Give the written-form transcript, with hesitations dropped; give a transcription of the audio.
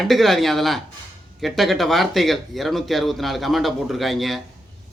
கண்டுக்கிறாதீங்க அதெல்லாம். கெட்ட கெட்ட வார்த்தைகள் 264 கமெண்ட்டை போட்டிருக்காங்க.